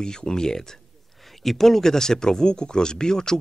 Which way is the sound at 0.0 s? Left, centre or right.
Centre.